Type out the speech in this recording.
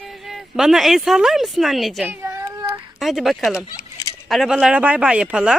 Bana el sallar mısın anneciğim? Hadi bakalım. Arabalara bay bay yapalım.